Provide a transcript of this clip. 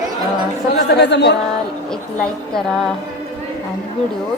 Subscribe करा, एक like करा आणि व्हिडिओ.